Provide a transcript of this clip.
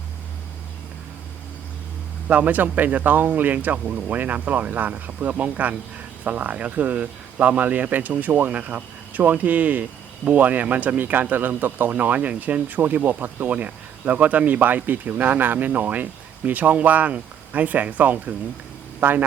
เราไม่จำเป็นจะต้องเลี้ยงเจ้าหูหนูไว้ในน้ำตลอดเวลานะครับ เพื่อป้องกันสลายก็คือเรามาเลี้ยงเป็นช่วงๆนะครับ ช่วงที่บัวเนี่ยมันจะมีการเจริญเติบโตน้อย อย่างเช่น ช่วงที่บัวพักตัวเนี่ยเราก็จะมีใบปิดผิวหน้าน้ำเนี่ยน้อย มีช่องว่างให้แสงส่องถึงใต้